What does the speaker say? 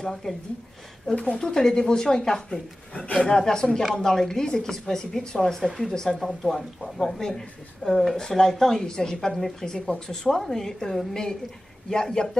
Qu'elle dit, pour toutes les dévotions écartées. C'est-à-dire la personne qui rentre dans l'église et qui se précipite sur la statue de Saint-Antoine, quoi. Bon, mais cela étant, il ne s'agit pas de mépriser quoi que ce soit, mais il y a peut-être